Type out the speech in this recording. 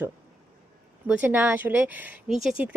বলছে না আসলে নিচে চিৎকার।